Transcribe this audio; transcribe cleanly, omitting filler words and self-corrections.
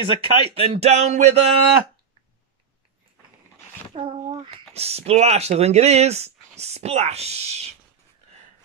A kite, then down with a splash, I think it is. Splash.